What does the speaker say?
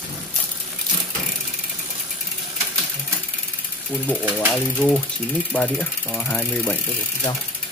Full bộ Alivo 9 lít 3 đĩa cho 27 tốc độ khác nhau.